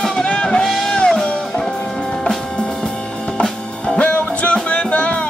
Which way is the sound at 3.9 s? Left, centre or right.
Left.